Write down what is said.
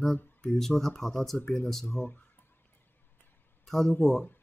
那比如说它跑到这边的时候，它如果